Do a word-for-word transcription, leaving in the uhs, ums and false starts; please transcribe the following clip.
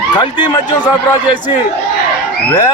కల్తీ మద్యం సరఫరా చేసి.